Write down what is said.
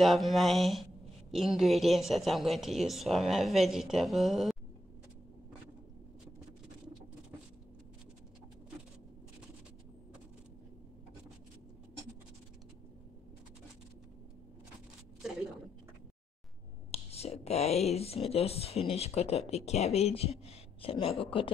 Of my ingredients that I'm going to use for my vegetables. So guys, I just finish cut up the cabbage. So I'm going to cut